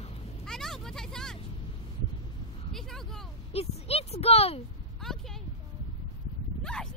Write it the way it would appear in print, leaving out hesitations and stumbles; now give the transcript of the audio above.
I know, but I touched. It's not goal. It's goal. Okay. No, it's